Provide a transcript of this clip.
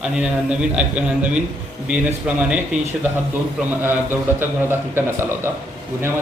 आणि नवीन BNS प्रमाणे 310(2) दरोडाचा गुन्हा दाखल करण्यात आला होता. गुन्ह्यामध्ये.